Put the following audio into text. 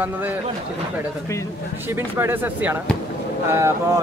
വന്നത് Shibin spiders FC ആണ്. അപ്പോൾ.